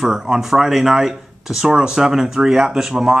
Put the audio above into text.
On Friday night, Tesoro 7-3 at Bishop Amat.